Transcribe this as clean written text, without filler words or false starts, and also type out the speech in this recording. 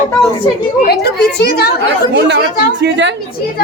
একটু পিছিয়ে যাও, একটু পিছিয়ে যাও, পিছিয়ে যায়। পিছিয়ে যাও।